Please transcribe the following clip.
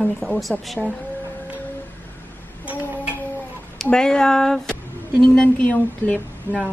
May kausap siya. Bye, love! Tiningnan ko yung clip ng